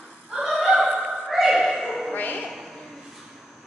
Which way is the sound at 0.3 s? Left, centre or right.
Centre.